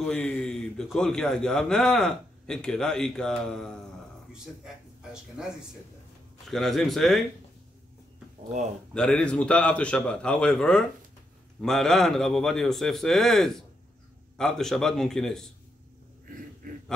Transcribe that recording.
גויים, דכל כי האי גוונא, היכרא איכא. You said Ashkenazi said that. Ashkenazim say that it is mutar after Shabbat. However, Maran Rav Ovadia Yosef says after Shabbat mumkin.